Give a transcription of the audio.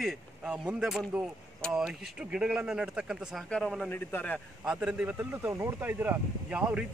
ಮುಂದೆ ಬಂದು ಇಷ್ಟು ಗಿಡಗಳನ್ನು ನೆಡ್ತಕ್ಕಂಥ ಸಹಕಾರವನ್ನು ನೀಡಿದ್ದಾರೆ. ಆದ್ದರಿಂದ ಇವತ್ತೆಲ್ಲರೂ ತಾವು ನೋಡ್ತಾ ಇದ್ದೀರಾ ಯಾವ ರೀತಿ.